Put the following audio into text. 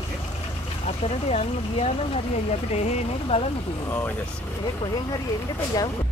අතනට යන්න ගියා නම් හරියයි. අපිට එහෙ එන එක බලන්න තිබුණා. Oh yes. ඒ කොහෙන් හරි එන්න එපා යන්කෝ.